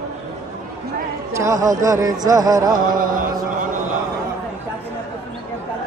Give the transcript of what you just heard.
चादर ज़हरा।